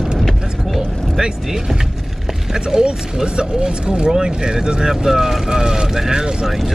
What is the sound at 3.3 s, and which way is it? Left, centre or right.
Speech, right.